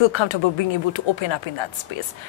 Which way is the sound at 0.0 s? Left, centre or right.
Left.